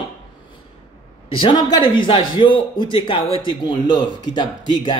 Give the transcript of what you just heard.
Jan n ap gade vizaj yo, ou te ka wè te gon love ki t ap degaje.